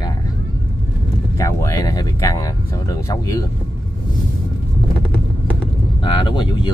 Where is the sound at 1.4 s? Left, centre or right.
Centre.